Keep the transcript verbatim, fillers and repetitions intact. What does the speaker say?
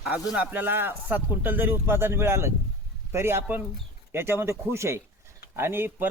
अजून आपल्याला सात क्विंटल जरी उत्पादन मिळालं तरी आपण याच्यामध्ये खुश आहे आणि परत.